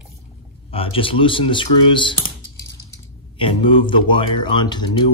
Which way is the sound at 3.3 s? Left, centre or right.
Centre.